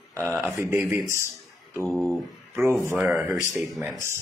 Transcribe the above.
affidavits to prove her statements.